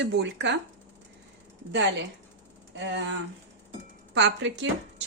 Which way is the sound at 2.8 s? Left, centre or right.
Right.